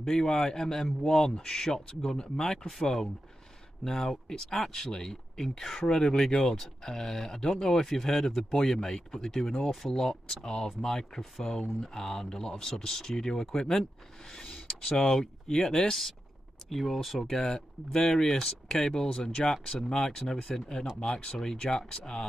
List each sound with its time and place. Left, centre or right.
0.0 s speech: centre
8.7 s speech: centre
16.6 s speech: centre